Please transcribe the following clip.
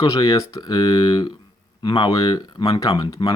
Tylko że jest mały mankament.